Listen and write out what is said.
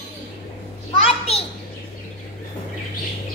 வாத்தி.